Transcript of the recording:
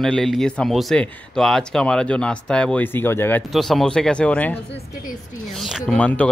ले लिए समोसे, तो आज का हमारा जो नाश्ता है वो इसी का हो जाएगा। तो समोसे कैसे हो रहे हैं? समोसे इसके टेस्टी हैं, तो मन तो।